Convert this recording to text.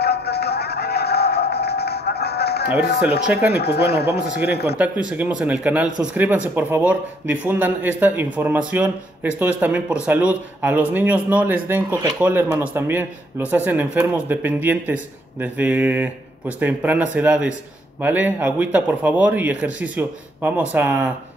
A ver si se lo checan y pues bueno, vamos a seguir en contacto y seguimos en el canal. Suscríbanse por favor, difundan esta información. Esto es también por salud. A los niños no les den Coca-Cola, hermanos, también los hacen enfermos dependientes desde pues tempranas edades, ¿vale? Agüita por favor y ejercicio. Vamos a